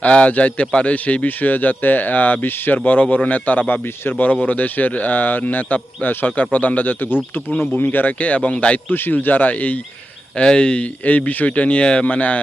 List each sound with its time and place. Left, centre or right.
0.0 s a man's voice: left
8.9 s a man's voice: left
10.3 s speech: centre
11.3 s speech: left